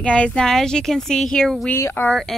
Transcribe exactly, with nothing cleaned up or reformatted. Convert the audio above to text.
Guys, now as you can see here, we are in.